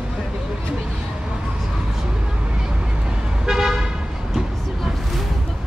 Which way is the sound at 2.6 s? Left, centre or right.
Centre.